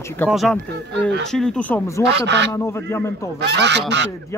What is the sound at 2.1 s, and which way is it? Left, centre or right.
Goose, right.